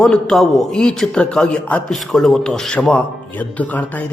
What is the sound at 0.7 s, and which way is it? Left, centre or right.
A man's voice, centre.